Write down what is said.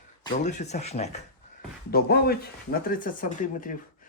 Залишиться шнек. Добавить на 30 см.